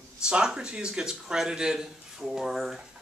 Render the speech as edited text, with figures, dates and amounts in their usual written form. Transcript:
Socrates gets credited for